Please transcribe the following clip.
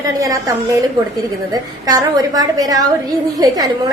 ഞാൻ ആ തമ്മിലും കൊടുത്തിരിക്കുന്നത്. കാരണം ഒരുപാട് പേര് ആ ഒരു രീതിയിലേക്ക് അനുമോളെ.